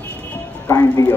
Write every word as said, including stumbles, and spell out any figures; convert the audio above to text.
Kindly.